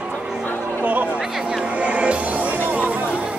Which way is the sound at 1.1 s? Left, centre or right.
Centre.